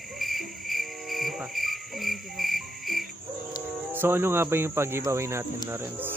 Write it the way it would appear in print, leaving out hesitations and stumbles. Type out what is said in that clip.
Ano pa? So ano nga ba yung pag-giveaway natin, Lawrence?